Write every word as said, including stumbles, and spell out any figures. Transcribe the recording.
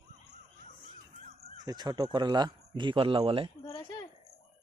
সে ছোট করলা, ঘি করলা বলে। ধরেছে।